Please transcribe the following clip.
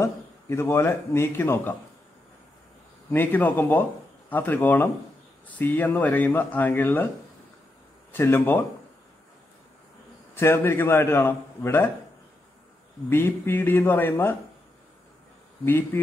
ഇതുപോലെ നീക്കി നോക്കാം. നീക്കി നോക്കുമ്പോൾ ആ ത്രികോണം സി എന്ന് പറയുന്ന ആംഗിളിൽ ചെല്ലുമ്പോൾ ചേർന്നിരിക്കുന്നതായിട്ട് കാണാം. ഇവിടെ BPD എന്ന് പറയുന്ന BP.